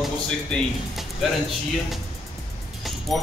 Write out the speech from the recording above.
Você que tem garantia, suporte.